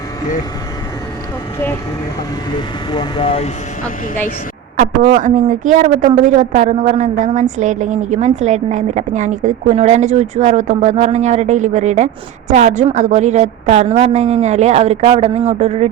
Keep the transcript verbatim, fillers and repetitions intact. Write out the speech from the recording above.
Okay. Okay. ഇനി ഹണ്ടിലേക്ക് പോവാം guys. Okay guys. അപ്പോൾ നിങ്ങൾക്ക് ഈ അറുപത്തൊമ്പത് ഇരുപത്താറ് എന്ന് പറഞ്ഞാൽ എന്താണെന്ന് മനസ്സിലായിട്ടില്ലെങ്കിൽ, എനിക്ക് മനസ്സിലായിട്ടുണ്ടായിരുന്നില്ല. അപ്പോൾ ഞാൻ ഇക്കുവിനോട് തന്നെ ചോദിച്ചു. അറുപത്തൊമ്പത് എന്ന് പറഞ്ഞു കഴിഞ്ഞാൽ അവരുടെ ഡെലിവറിയുടെ ചാർജും അതുപോലെ ഇരുപത്താറെന്ന് പറഞ്ഞു കഴിഞ്ഞാൽ അവർക്ക് അവിടെ നിന്ന് ഇങ്ങോട്ടൊരു.